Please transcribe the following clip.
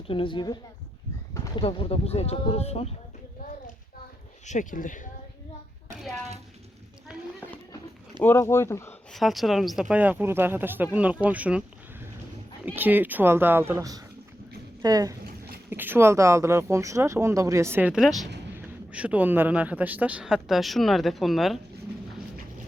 Gördüğünüz gibi. Bu da burada güzelce kurusun. Bu şekilde. Oraya koydum. Salçalarımız da bayağı kurudu arkadaşlar. Bunlar komşunun iki çuval da aldılar. He, iki çuval da aldılar komşular. Onu da buraya serdiler. Şu da onların arkadaşlar. Hatta şunlar da hep onların.